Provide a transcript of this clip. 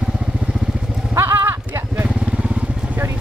Ah, yeah, good. Jody.